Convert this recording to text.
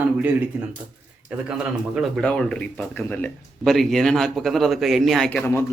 ನಾನು ವಿಡಿಯೋ ಹಿಡಿತೀನಂತ. ಯಾಕಂದ್ರೆ ನನ್ನ ಮಗಳು ಬಿಡವಲ್ರಿ ಅದಕ್ಕಂದಲ್ಲೇ. ಬರ್ರಿ, ಏನೇನು ಹಾಕ್ಬೇಕಂದ್ರೆ ಅದಕ್ಕೆ ಎಣ್ಣೆ ಹಾಕ್ಯಾರ ಮೊದ್ಲು.